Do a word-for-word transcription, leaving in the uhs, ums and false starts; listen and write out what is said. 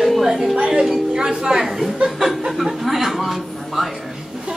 You're on fire. I am on fire.